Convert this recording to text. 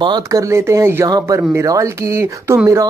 बात कर लेते हैं यहाँ पर मिराल की, तो मिराल।